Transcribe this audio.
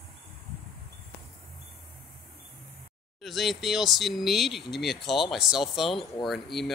If there's anything else you need, you can give me a call, my cell phone, or an email.